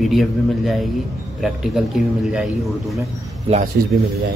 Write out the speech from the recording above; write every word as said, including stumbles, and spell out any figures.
P D F भी मिल जाएगी, practical की भी मिल जाएगी, उर्दू में क्लासेस भी मिल जाएंगी।